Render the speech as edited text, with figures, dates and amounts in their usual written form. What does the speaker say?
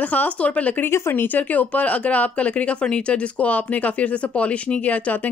ख़ास तौर पर लकड़ी के फर्नीचर के ऊपर, अगर आपका लकड़ी का फर्नीचर जिसको आपने काफ़ी अर्से से पॉलिश नहीं किया, चाहते हैं।